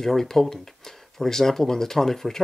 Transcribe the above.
Very potent. For example, when the tonic returns,